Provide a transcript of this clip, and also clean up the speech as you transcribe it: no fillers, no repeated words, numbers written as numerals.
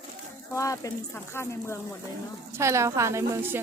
เพราะว่าเป็นสังฆาในเมืองหมดเลยเนาะ ใช่แล้วค่ะ ในเมืองเชียง